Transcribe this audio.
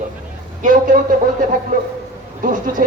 কেউ কেউ তো বলতে থাকলো দুষ্টু ছেলে।